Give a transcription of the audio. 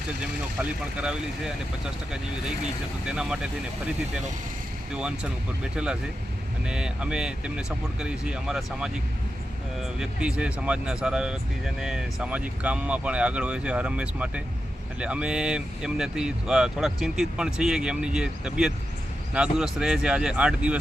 જમીનો ખાલી પણ કરાવેલી છે અને 50% જેવી રહી ગઈ છે, તો તેના માટે થઈને ફરીથી તેઓ અનશન ઉપર બેઠેલા છે અને અમે તેમને સપોર્ટ કરીએ છીએ. અમારા સામાજિક વ્યક્તિ છે, સમાજના સારા વ્યક્તિ છે અને સામાજિક કામમાં પણ આગળ હોય છે હર હંમેશ માટે. એટલે અમે એમનેથી થોડાક ચિંતિત પણ છીએ કે એમની જે તબિયત નાદુરસ્ત રહે છે, આજે 8 દિવસ.